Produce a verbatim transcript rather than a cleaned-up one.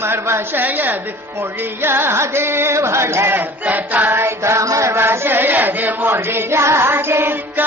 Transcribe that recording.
வசையது மொழியாதே. வளர்த்த தாய் தமர் வசையது மொழியாதே.